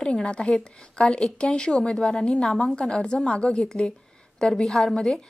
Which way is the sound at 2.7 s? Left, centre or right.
Left.